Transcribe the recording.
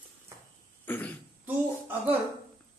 तो अगर